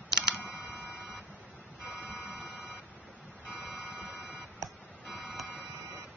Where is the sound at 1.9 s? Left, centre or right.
Right.